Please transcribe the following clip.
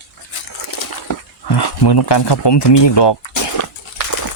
มือน้ำกันครับผมจะมีอีกดอก